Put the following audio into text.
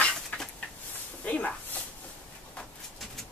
Prima.